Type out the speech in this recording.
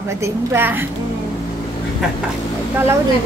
Lại tìm không ra. Có lối đi.